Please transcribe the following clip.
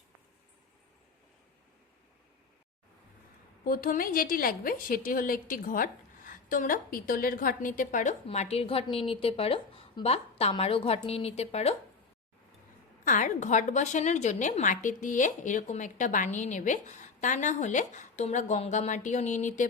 প্রথমেই যেটি লাগবে সেটি হলো একটি ঘট। তোমরা পিতলের ঘট নিতে পারো, মাটির ঘট নিয়ে নিতে পারো বা তামারও ঘট নিয়ে নিতে পারো। আর ঘট বসানোর জন্যে মাটি দিয়ে এরকম একটা বানিয়ে নেবে, তা না হলে তোমরা গঙ্গা মাটিও নিয়ে নিতে।